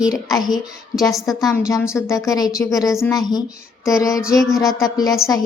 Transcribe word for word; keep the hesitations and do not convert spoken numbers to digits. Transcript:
खीर आहे. जास्त तामझामसुद्धा करायची गरज नाही. तर जे घरात आपल्या साहित्य.